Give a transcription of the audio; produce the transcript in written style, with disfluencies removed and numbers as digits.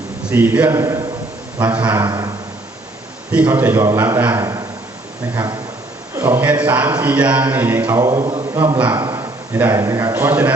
สี่ เรื่องราคาที่เขาจะยอมรับได้นะครับ ต้องเฮ็ดสามสี่อย่างนี่ให้เขายอมรับให้ได้นะครับ เพราะฉะนั้น